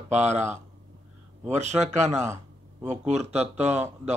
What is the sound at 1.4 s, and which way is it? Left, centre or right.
Speech, right.